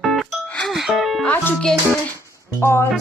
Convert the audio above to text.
आ चुके हैं और।